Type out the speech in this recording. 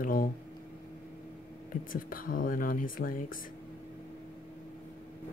Little bits of pollen on his legs.